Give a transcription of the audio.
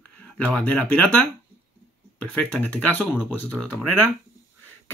La bandera pirata, perfecta en este caso, como no puede ser de otra manera.